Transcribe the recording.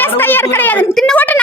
தயார் கிடையாது. தின்னு ஓட்டு.